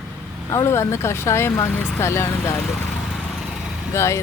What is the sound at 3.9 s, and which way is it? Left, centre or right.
Speech, left.